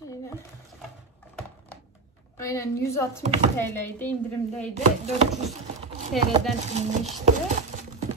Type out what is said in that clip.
Yine. Aynen 160 TL'ydi, indirimdeydi. 400 TL'den inmişti.